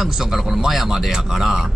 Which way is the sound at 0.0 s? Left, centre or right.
Centre.